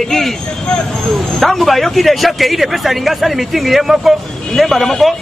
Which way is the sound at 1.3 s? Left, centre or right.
Centre.